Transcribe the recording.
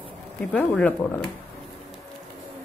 இப்போ உள்ளே போடலாம்.